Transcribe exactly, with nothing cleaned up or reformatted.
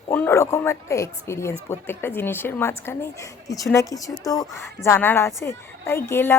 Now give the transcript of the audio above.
অন্যরকম একটা এক্সপিরিয়েন্স। প্রত্যেকটা জিনিসের মাঝখানেই কিছু না কিছু তো জানার আছে, তাই গেলাম।